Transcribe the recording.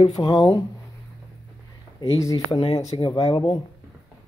Beautiful home, easy financing available.